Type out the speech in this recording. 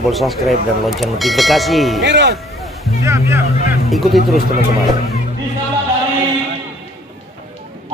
Subscribe dan lonceng notifikasi. Ikuti terus teman-teman.